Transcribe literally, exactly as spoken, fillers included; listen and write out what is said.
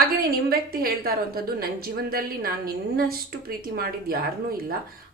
ಹಾಗೆಯೇ ನಿಮ್ಮ ವ್ಯಕ್ತಿ ಹೇಳ್ತಾ ಇರುವಂಥದ್ದು, ನನ್ನ ಜೀವನದಲ್ಲಿ ನಾನು ನಿನ್ನಷ್ಟು ಪ್ರೀತಿ ಮಾಡಿದ ಯಾರನ್ನೂ ಇಲ್ಲ.